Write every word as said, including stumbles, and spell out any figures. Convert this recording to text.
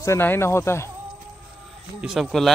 से नहीं ना होता है ये सबको।